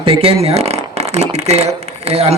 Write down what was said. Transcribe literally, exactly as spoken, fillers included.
Pequeña y te, eh,